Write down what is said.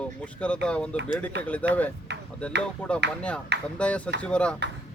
ಮುಷ್ಕರದ ಒಂದು ಬೇಡಿಕೆಗಳಿದ್ದಾವೆ, ಅದೆಲ್ಲವೂ ಕೂಡ ಮಾನ್ಯ ಕಂದಾಯ ಸಚಿವರ.